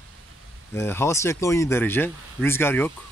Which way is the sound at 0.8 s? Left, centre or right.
Centre.